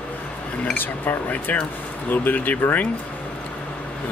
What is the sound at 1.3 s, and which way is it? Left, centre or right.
Speech, left.